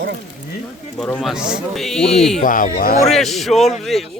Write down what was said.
বড় মাছ। ওরে বাবা। ওরে শোল রে।